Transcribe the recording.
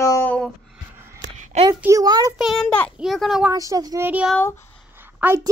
So, if you are a fan that you're gonna watch this video, I